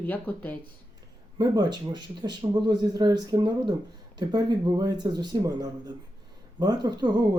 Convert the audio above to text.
Як отець. Ми бачимо, що те, що було з ізраїльським народом, тепер відбувається з усіма народами. Багато хто говорить,